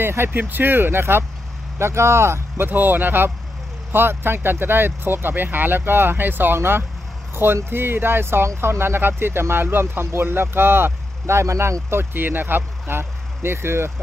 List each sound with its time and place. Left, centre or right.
0.0 s speech: right